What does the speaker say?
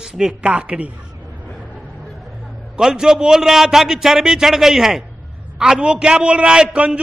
काकड़ी। कल जो बोल रहा था कि चर्बी चढ़ गई है, आज वो क्या बोल रहा है? कंजूस।